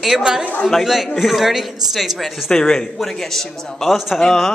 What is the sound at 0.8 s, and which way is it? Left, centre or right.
A man's voice, centre.